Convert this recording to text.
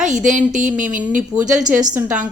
ఇదేంటి మేము ఇన్ని పూజలు చేస్తుంటాం.